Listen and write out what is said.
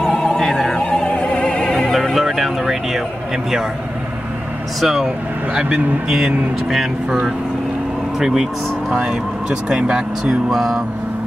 Hey there. Lower down the radio, NPR. So, I've been in Japan for 3 weeks. I just came back to